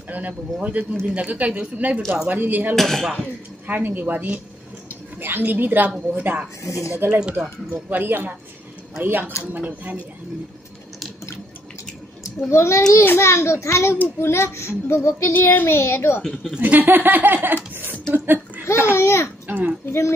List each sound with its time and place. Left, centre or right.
0.6 s speech: right
2.7 s speech: centre
3.6 s a woman's voice: right
6.6 s speech: left
6.9 s speech: right
12.4 s a child's voice: left
14.2 s speech: left
15.3 s speech: left
16.2 s speech: centre
16.5 s speech: right
18.9 s speech: left
19.4 s a child's voice: right
19.9 s speech: left